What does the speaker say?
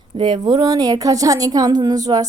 Ve vurun. Eğer kaç tane account'unuz varsa.